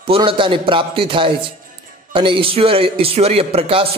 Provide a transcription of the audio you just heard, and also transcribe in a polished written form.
પૂર્ણતાની પ્રાપ્તિ થાય છે અને ઈશ્વરીય પ્રકાશ.